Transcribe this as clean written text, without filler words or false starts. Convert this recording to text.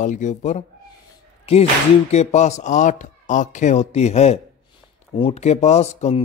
के ऊपर, किस जीव के पास 8 आंखें होती है? ऊंट के पास,